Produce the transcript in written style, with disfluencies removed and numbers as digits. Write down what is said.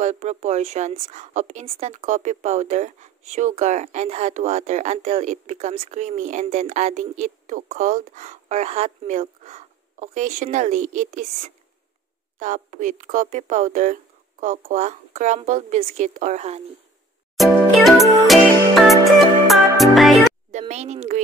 Proportions of instant coffee powder, sugar, and hot water until it becomes creamy and then adding it to cold or hot milk. Occasionally, it is topped with coffee powder, cocoa, crumbled biscuit, or honey. The main